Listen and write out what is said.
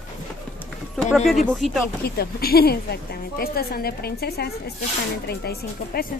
Su propio dibujito. Dibujito, exactamente. Estos son de princesas, estos están en 35 pesos.